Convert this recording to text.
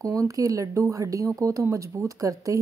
गोंद के लड्डू हड्डियों को तो मजबूत करते।